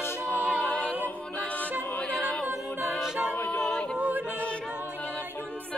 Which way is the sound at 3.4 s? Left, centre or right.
Left.